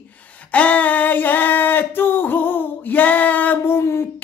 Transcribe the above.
آياته يا منكر.